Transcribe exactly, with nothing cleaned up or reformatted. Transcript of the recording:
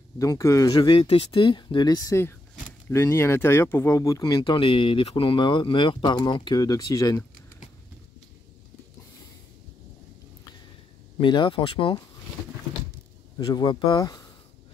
Donc euh, je vais tester de laisser le nid à l'intérieur pour voir au bout de combien de temps les, les frelons meurent par manque d'oxygène. Mais là, franchement, je vois pas.